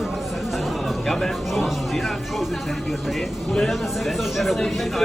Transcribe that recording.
Ya ben çok, yine çok seni görmeyi. Ben sizlere bu işin.